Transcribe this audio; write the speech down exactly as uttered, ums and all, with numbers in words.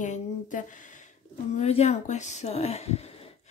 Niente, come vediamo questo è.